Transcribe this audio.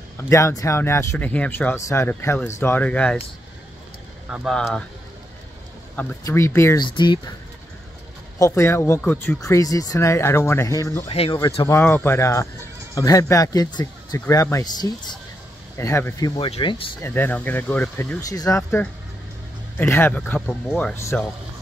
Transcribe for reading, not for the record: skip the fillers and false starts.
I'm downtown Nashua, New Hampshire, outside of Peddler's Daughter, guys. I'm 3 beers deep. Hopefully I won't go too crazy tonight. I don't want to hang over tomorrow, but I'm heading back in to grab my seat and have a few more drinks, and then I'm gonna go to Panucci's after and have a couple more. So.